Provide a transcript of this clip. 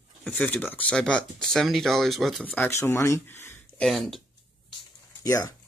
And $50. So I bought $70 worth of actual money, and yeah.